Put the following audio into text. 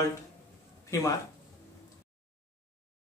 Femur.